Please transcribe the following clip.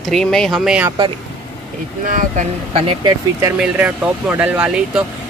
3 में हमें यहाँ पर इतना कनेक्टेड फीचर मिल रहे हैं टॉप मॉडल वाली, तो।